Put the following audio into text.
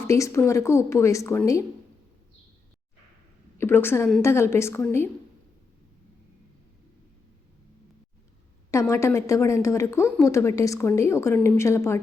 Tea spoon వరకు ఉప్పు వేసుకోండి. ఇప్పుడు ఒకసారి అంతా కలిపేసుకోండి. టమాటా మెత్తబడేంత వరకు మూత పెట్టేసుకోండి ఒక 2 నిమిషాల పాటు.